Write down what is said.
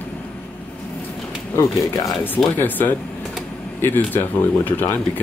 Okay guys, like I said, it is definitely wintertime because